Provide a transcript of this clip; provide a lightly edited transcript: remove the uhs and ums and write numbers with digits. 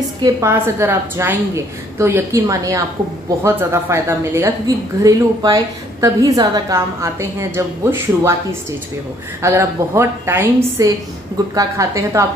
इसके पास अगर आप जाएंगे तो यकीन मानिए आपको बहुत ज़्यादा फायदा मिलेगा, क्योंकि घरेलू उपाय तभी ज़्यादा काम आते हैं जब वो शुरुआती स्टेज पे हो। अगर आप बहुत टाइम से गुटखा खाते हैं तो आप।